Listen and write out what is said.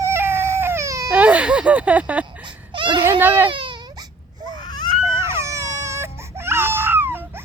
우리 은하 왜?